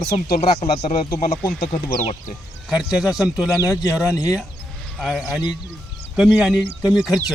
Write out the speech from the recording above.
समतोल राखला तर तुम्हाला कोणतं खत बरं वाटतंय? खर्चाचा समतोलानं जेहरान हे आणि कमी खर्च.